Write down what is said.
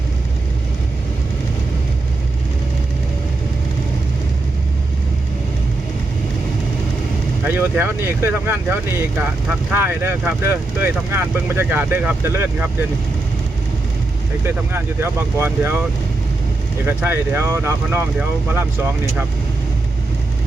ใครอยู่แถวนี้เคยทำงานแถวนี้ก็ทักทายเด้อครับเด้อเคยทำงานเบิ่งบรรยากาศเด้อครับเจริญครับเดี๋ยวนี้ ใครเคยทำงานอยู่แถวบางบอนแถว เอกชัยแถวดาวคะนองแถวพระราม2นี่ครับ